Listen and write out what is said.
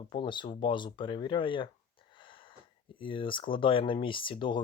Повністю в базу перевіряє, і складає на місці договір.